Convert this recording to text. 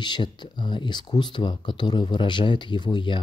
Ищет искусство, которое выражает его «я».